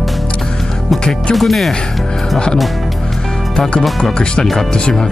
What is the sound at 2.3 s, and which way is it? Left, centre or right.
Speech, centre.